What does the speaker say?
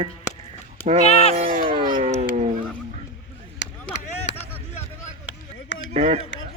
ও।